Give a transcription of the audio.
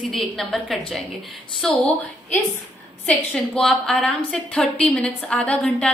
सीधे एक number cut जाएंगे। सो इस सेक्शन को आप आराम से 30 मिनट्स, आधा घंटा।